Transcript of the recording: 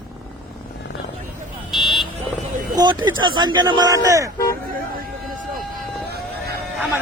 कोटीच्या संख्येने मराठे.